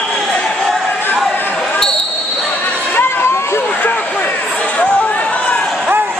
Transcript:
Keep him circling.